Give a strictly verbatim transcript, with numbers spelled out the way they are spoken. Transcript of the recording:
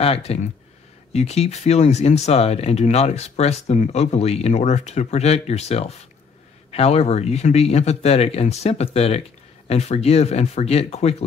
Acting. You keep feelings inside and do not express them openly in order to protect yourself. However, you can be empathetic and sympathetic and forgive and forget quickly.